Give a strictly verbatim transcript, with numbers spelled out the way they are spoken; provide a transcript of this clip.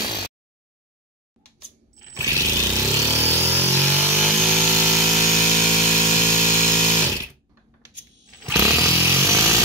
(no speech)